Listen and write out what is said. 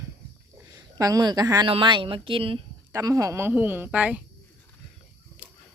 บางมื้อก็หาหน่อไม้มากินตำหอกมังหุงไป